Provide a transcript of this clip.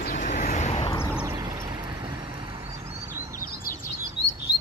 (no speech)